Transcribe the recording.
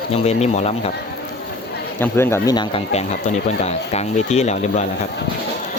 ยามเว็นมีหมอลำครับ ยามคืนก็มีหนังกลางแปลงครับ ตอนนี้เพิ่นก็กางเวทีแล้วเรียบร้อยแล้วครับ